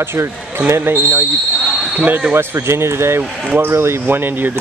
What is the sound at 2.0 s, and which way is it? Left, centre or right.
Speech, right.